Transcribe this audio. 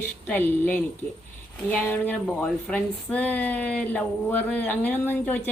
ഇഷ്ടമല്ല എനിക്ക്. എനിക്ക് അങ്ങനെ boy friends, lover അങ്ങനെയൊന്നും ചോദിച്ചാൽ.